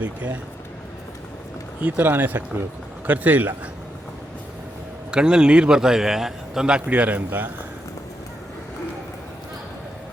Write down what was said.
ಅದಕ್ಕೆ ಈ ಥರ ಆನೆ ಸಾಕ್ಬೇಕು, ಖರ್ಚೇ ಇಲ್ಲ. ಕಣ್ಣಲ್ಲಿ ನೀರು ಬರ್ತಾಯಿದೆ, ತಂದು ಹಾಕ್ಬಿಟ್ಟಿದ್ದಾರೆ ಅಂತ.